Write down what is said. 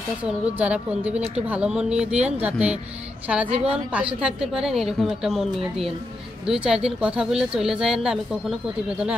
কাছে অনুরোধ, যারা ফোন দিবেন একটু ভালো মন নিয়ে দিয়েন, যাতে সারা জীবন পাশে থাকতে পারেন, এরকম একটা মন নিয়ে দিয়েন। 2-4 দিন কথা বলে চলে যায় না, আমি কখনো প্রতিবেদনে।